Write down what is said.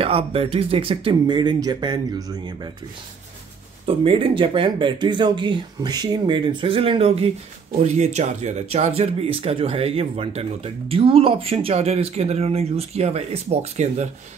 आप बैटरीज देख सकते हैं, made in Japan use हुई हैं बैटरीज। तो made in Japan batteries होगी, machine made in Switzerland होगी। और ये चार्जर है, चार्जर भी इसका जो है ये 110 होता है। Dual option charger इसके अंदर इन्होंने यूज़ किया हुआ है इस बॉक्स के अंदर।